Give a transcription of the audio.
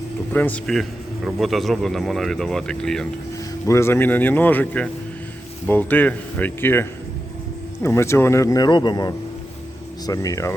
То, в принципі, робота зроблена, можна віддавати клієнту. Були замінені ножики, болти, гайки. Ну, ми цього не робимо самі, але.